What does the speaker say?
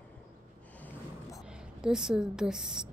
This is the